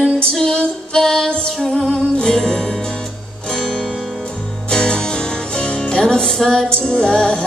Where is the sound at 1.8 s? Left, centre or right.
Centre.